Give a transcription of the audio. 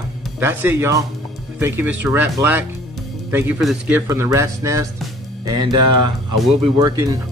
That's it, y'all. Thank you, Mr. Rat Black. Thank you for this gift from the Ratsnest. And I will be working.